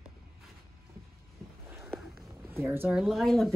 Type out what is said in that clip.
There's our Lila.